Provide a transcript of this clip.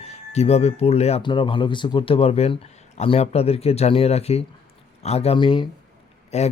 কিভাবে পড়লে আপনারা ভালো কিছু করতে পারবেন। আমি আপনাদেরকে জানিয়ে রাখি, আগামী 1।